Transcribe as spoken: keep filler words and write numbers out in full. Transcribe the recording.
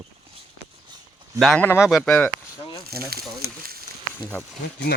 ด่างมันเอามาเบิดไป ยังยัง นี่นะ นี่ครับ กิน